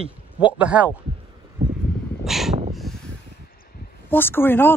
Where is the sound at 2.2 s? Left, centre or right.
Centre.